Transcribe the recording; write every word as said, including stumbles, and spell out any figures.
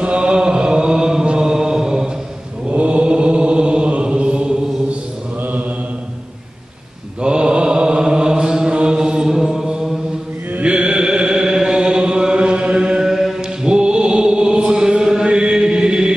Nama Oca. Da nas kroz vjekove u crkvi.